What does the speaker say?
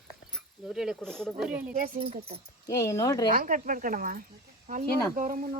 ಹೇಳಿ ಕೊಡು ಕೊಡು. ಏ ನೋಡ್ರಿ. ಹಂಗ್ ಕಟ್ ಮಾಡ್ಕಣಮ್ಮ. ಏನ?